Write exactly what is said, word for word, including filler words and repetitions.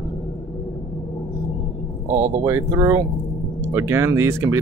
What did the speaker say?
All the way through. Again, these can be